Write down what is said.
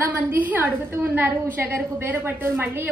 మంది అడుగుతూ ఉన్నారు ఉషా గారు కుబేర పట్టు మళ్ళీ.